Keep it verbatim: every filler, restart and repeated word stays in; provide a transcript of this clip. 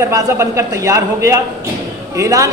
दरवाज़ा बनकर तैयार हो गया। ऐलान।